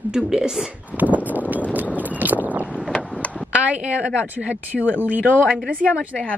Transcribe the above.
Do this. I am about to head to Lidl. I'm gonna see how much they have